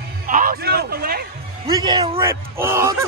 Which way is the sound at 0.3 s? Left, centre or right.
Right.